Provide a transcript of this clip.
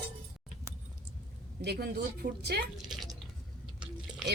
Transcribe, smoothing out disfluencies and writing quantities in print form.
দেখুন দুধ ফুটছে।